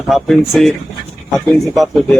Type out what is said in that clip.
Half inch পাথর দিয়ে।